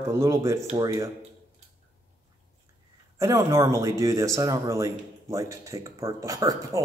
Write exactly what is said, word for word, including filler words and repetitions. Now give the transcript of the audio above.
A little bit for you. I don't normally do this. I don't really like to take apart the harp.